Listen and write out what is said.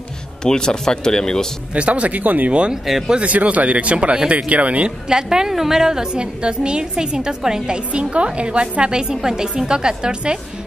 Pulsar Factory, amigos. Estamos aquí con Ivonne. ¿Puedes decirnos la dirección para la gente que quiera venir? Tlalpan número 2645, el WhatsApp es 5514.